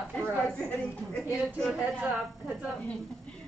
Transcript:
For us. Get it to her, heads up, heads up.